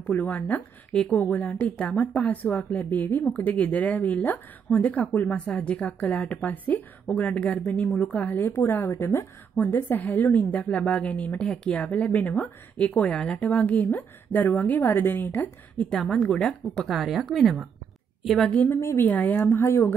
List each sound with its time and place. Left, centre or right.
0.0 s a woman's voice: left
15.8 s a woman's voice: centre
18.7 s a woman's voice: left